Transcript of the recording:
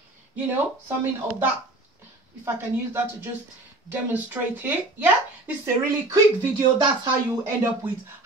You know, something of that. If I can use that to just demonstrate it. Yeah, this is a really quick video. That's how you end up with.